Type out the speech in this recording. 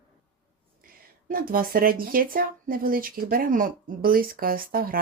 На два середніх яйця невеличких беремо близько 100 г.